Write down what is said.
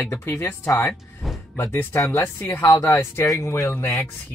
Like the previous time, but this time let's see how the steering wheel nags.